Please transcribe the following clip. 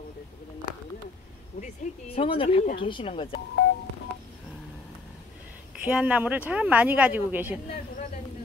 우리 색이 성원을 갖고 계시는 거죠. 귀한 나무를 참 많이 가지고 계신.